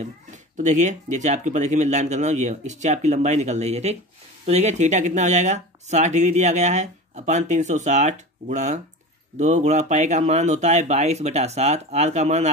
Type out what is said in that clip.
तो देखिए जैसे आपके ऊपर देखिए मैं लाइन कर रहा हूँ, ये इस चाप की लंबाई निकल रही है, ठीक। तो देखिए थीटा कितना हो जाएगा, 60 डिग्री दिया गया है, अपान 360 गुणा 2 गुणा पाई का मान होता है 22/7, आर का मान।